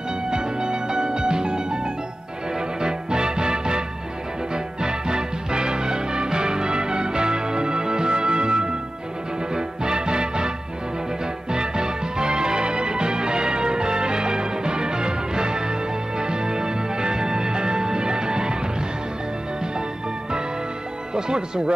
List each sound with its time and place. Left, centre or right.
0.3 s music: right
2.8 s music: right
4.8 s music: right
11.5 s music: right
21.1 s speech: right